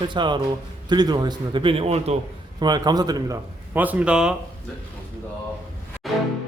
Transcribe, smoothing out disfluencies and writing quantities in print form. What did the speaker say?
세차로 드리도록 하겠습니다. 대표님, 오늘 또 정말 감사드립니다. 고맙습니다. 네, 고맙습니다.